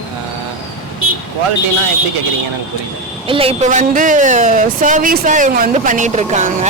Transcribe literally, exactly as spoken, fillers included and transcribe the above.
குவாலிட்டினா எப்படி கேட்குறீங்க? எனக்கு புரியல. இல்லை, இப்போ வந்து சர்வீஸாக இவங்க வந்து பண்ணிட்டு இருக்காங்க.